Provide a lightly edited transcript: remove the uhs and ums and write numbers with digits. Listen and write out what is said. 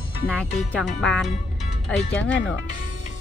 ណាគេចង់បានអីចឹងណានោះ។